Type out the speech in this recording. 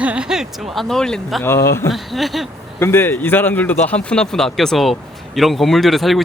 좀 안 어울린다. 아. 근데 이 사람들도 다 한 푼 한 푼 아껴서 이런 건물들을 살고.